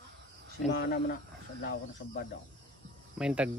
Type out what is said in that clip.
Semana man na sa adlaw na Sabado. May tag.